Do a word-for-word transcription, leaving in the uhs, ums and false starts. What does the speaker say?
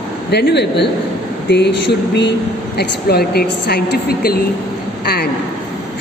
Renewable, they should be exploited scientifically and.